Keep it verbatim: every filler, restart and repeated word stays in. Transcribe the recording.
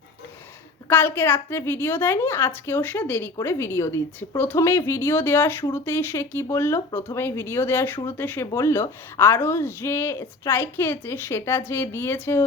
কালকে রাত্রে ভিডিও দেয়নি, আজকেও সে দেরি করে ভিডিও দিচ্ছে। প্রথমেই ভিডিও দেওয়ার শুরুতেই সে কি বলল? প্রথমেই ভিডিও দেওয়ার শুরুতে সে বলল, আরও যে স্ট্রাইক খেয়েছে সেটা যে দিয়েছে।